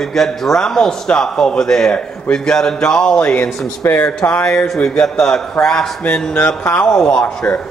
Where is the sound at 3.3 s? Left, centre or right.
Left.